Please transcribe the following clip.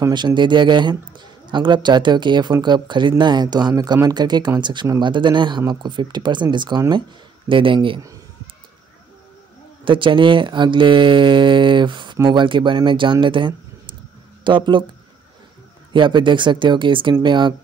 Information दे दिया गया है। अगर आप चाहते हो कि ये फ़ोन को आप ख़रीदना है तो हमें कमेंट करके कमेंट सेक्शन में बता देना है, हम आपको 50% डिस्काउंट में दे देंगे। तो चलिए अगले मोबाइल के बारे में जान लेते हैं। तो आप लोग यहाँ पे देख सकते हो कि स्क्रीन पे।